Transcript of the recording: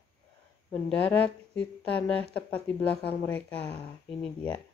Mendarat di tanah tepat di belakang mereka. Ini dia.